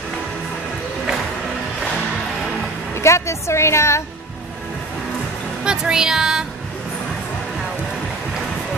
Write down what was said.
You got this, Serena. Come on, Serena.